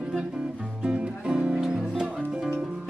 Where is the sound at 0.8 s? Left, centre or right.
Centre.